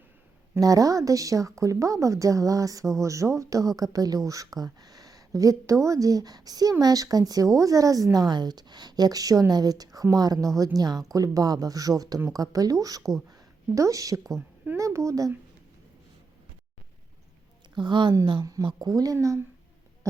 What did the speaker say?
На радощах кульбаба вдягла свого жовтого капелюшка. Відтоді всі мешканці озера знають, якщо навіть хмарного дня кульбаба в жовтому капелюшку, дощику не буде. Ганна Макуліна.